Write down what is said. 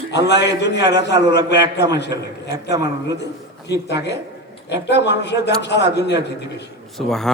আল্লাহ এই দুনিয়াটা চালু রাখবে একটা মানুষের লাগে। একটা মানুষ যদি ঠিক থাকে, একটা মানুষের দাম সারা দুনিয়ার চেয়ে বেশি। সুবহান।